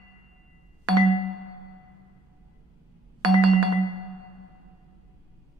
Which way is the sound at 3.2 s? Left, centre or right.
Right.